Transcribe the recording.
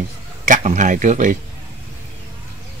Cắt làm hai trước đi.